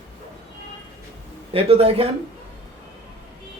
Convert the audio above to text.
একটু দেখেন।